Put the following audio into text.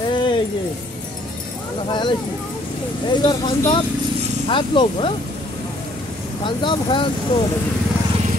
এই যে আমরা খাইলাইছি। এইবার পাঞ্জাব হ্যান্ডলুম, হ্যাঁ, পাঞ্জাব হ্যান্ডলুম।